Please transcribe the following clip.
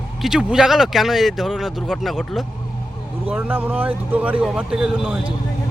কিছু বোঝা গেল কেন এই ধরনের দুর্ঘটনা ঘটলো? দুর্ঘটনা মনে হয় দুটো গাড়ি ওভারটেকের জন্য হয়েছে।